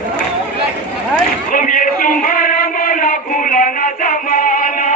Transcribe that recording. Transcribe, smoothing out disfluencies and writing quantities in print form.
हम ये तुम्हारा मौला भूला ना जमाना।